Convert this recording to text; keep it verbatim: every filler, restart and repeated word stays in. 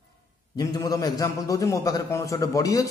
ଯେମିତି ମୁଁ ତମକୁ ଏକ୍ଜାମ୍ପଲ୍ ଦେଉଛି, ମୋ ପାଖରେ କୌଣସି ଗୋଟେ ବଡି ଅଛି।